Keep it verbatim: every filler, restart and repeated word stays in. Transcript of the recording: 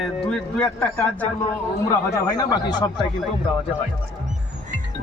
দুই দু একটা কাজ যেগুলো উমরা হজে হয় না, বাকি সবটাই কিন্তু উমরা হজে হয়।